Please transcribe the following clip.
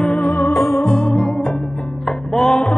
បង។